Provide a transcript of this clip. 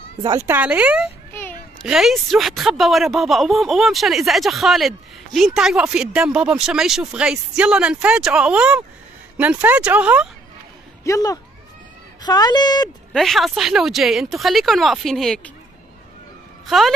زعلت عليه؟ غيث روح تخبى ورا بابا، قوام قوام مشان إذا اجى خالد. لين تعي وقفي قدام بابا مشان ما يشوف غيث. يلا ننفاجئه، قوام ننفاجئه. ها يلا خالد رايحة أصح له وجاي، انتو خليكم واقفين هيك. خالد.